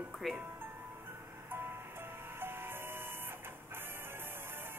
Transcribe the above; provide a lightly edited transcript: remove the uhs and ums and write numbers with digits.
Crib.